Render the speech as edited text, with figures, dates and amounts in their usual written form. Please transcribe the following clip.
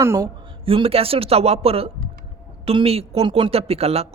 मित्रांनो, ह्युमिक ॲसिडचा वापर तुम्ही कोणकोणत्या पिकाला